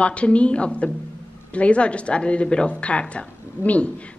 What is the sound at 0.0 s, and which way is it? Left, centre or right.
Speech, left.